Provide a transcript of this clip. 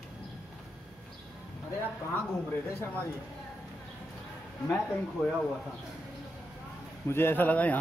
अरे आप कहाँ घूम रहे थे शर्मा जी? मैं कहीं खोया हुआ था, मुझे ऐसा लगा यहाँ।